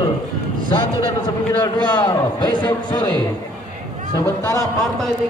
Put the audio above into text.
1 dan semifinal 2 besok sore. Sementara partai